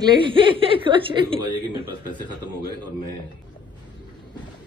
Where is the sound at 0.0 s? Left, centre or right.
Centre.